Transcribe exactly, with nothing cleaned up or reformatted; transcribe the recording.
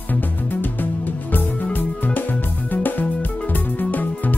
(no speech)